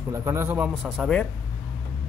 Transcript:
Con eso vamos a saber.